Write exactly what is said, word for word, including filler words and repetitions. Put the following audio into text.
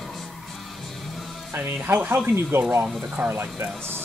I mean, how, how can you go wrong with a car like this?